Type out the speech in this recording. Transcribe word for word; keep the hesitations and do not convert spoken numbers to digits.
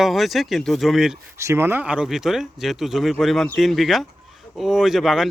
হয়েছে, কিন্তু জমির সীমানা আরও ভিতরে, যেহেতু জমির পরিমাণ তিন বিঘা। ওই যে বাগান।